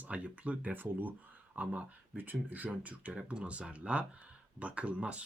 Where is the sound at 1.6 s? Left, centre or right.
Right.